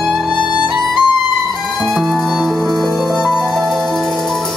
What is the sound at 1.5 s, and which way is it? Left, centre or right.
Music, centre.